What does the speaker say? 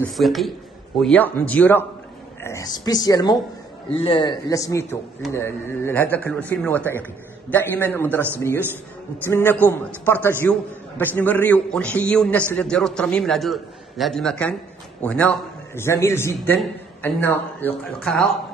الفويقي، وهي مديوره spécialement لسميتو لهذاك الفيلم الوثائقي. دائما مدرسه بن يوسف، نتمنىكم تبارطاجيو باش نوريو ونحييو الناس اللي داروا الترميم لهذا المكان. وهنا جميل جدا ان القاعة.